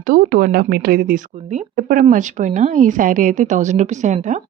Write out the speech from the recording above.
2.5 metre అయితే తీసుకుంది. చెప్పడం మర్చిపోయినా, ఈ శారీ అయితే 1000 రూపీస్ అంట.